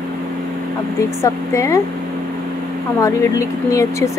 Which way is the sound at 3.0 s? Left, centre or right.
Centre.